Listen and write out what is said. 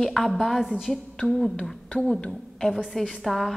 E a base de tudo, tudo é você estar